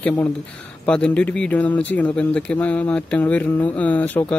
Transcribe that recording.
പോകുന്നത്. അപ്പോൾ അതിന്റെ ഒരു വീഡിയോ നമ്മൾ ചെയ്യുന്നത്. അപ്പോൾ എന്തൊക്കെ മാറ്റങ്ങൾ വരുന്നു സ്റ്റോക്ക്.